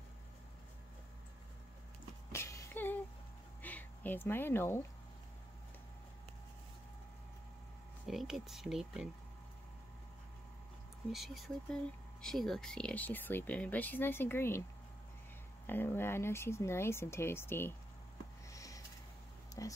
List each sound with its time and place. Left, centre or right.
2.3 s a sound: centre
8.1 s speech: centre
11.1 s speech: centre
15.6 s speech: centre
18.5 s a sound: centre
19.6 s speech: centre